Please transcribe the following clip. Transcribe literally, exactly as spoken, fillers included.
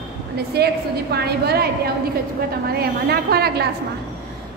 અને શેક સુધી પાણી ભરાય ત્યાં સુધી કચુકા તમારે એમાં નાખવાના ગ્લાસમાં.